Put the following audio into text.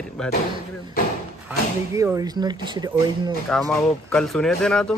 बेहतरीन दिख रहे हो। हाँ देखिए, original T shirt, original. कामा वो कल सुने थे ना तुम?